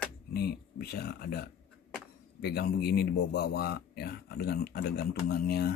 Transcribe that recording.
Ini bisa ada pegang begini di bawah-bawah ya, dengan ada gantungannya.